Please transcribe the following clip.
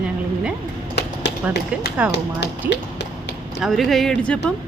ഞങ്ങളിങ്ങനെ പതുക്കെ കവർ മാറ്റി. അവർ കൈയടിച്ചപ്പം.